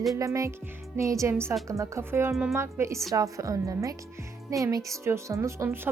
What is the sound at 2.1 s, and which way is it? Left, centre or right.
Speech, right.